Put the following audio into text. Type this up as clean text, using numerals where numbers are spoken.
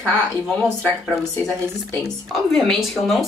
E vou mostrar aqui pra vocês a resistência. Obviamente que eu não